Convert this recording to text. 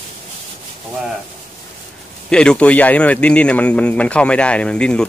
เพราะว่า ที่ไอ้ดูตัวใหญ่ที่มันดิ้นดิ้นเนี่ยมันเข้าไม่ได้เนี่ยมันดิ้นหลุด